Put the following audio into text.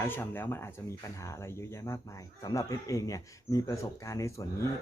ชำแล้วมันอาจจะมีปัญหาอะไรเยอะแยะมากมายสำหรับเพชรเองเนี่ยมีประสบการณ์ในส่วนนี้